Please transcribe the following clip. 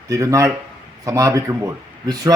തിരുനാൾ സമാപിക്കുമ്പോൾ.